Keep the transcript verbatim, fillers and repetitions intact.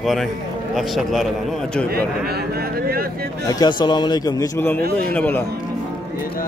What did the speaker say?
Qarang, dahshatlaridan, ajoyiblaridan. Aka, assalomu alaykum. Necha puldan bo'ldi yana bola?